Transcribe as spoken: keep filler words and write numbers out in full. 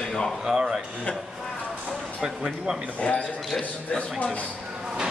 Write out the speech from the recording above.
All right, we will. But what do you want me to hold this Yeah, this, this, for, Susan? What am I this one's doing?